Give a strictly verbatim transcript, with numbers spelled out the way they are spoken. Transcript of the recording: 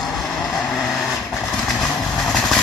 (no speech)